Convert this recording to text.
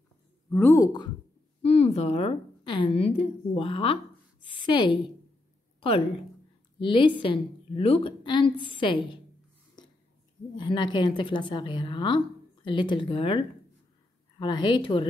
Look انظر، and و say قل. Listen, look and say. هنا كاين طفلة صغيرة، little girl، راهي.